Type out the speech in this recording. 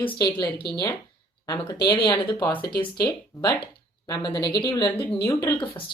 ஸ்டேட்ல இருக்கீங்க. நமக்கு தேவையானது positive state. But நம்ம இந்த நெகட்டிவ்ல இருந்து நியூட்ரலுக்கு ஃபர்ஸ்ட்.